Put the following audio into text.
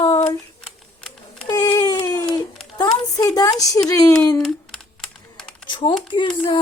Hey, dans eden Şirin. Çok güzel.